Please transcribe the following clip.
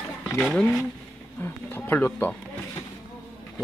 얘는 다 팔렸다.